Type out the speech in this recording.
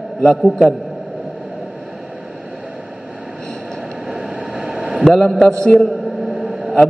Lakukan. Dalam tafsir.